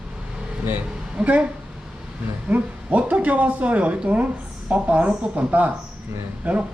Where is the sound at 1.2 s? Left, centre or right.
Right.